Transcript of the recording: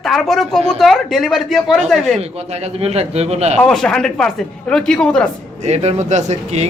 তারপরে কবুতর ডেলিভারি দিয়ে পরে যাইবেন। কথা কাজে মিল রাখতে হইব না। অবশ্যই 100%। এগুলো কি কবুতর আছে? এটার মধ্যে আছে কিং।